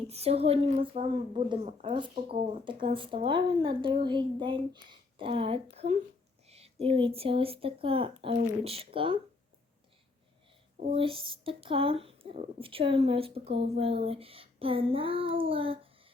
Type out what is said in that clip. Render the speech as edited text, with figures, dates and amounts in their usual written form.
Сьогодні ми з вами будемо розпаковувати канцтовари на другий день. Так, дивіться, ось така ручка. Ось така. Вчора ми розпаковували пенал.